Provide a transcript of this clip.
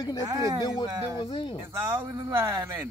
Looking at this, then what was him? It's all in the line, ain't it?